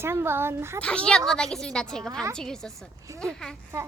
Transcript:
한번 다시 한번 하겠습니다. 제가 반칙을 썼어요. 자,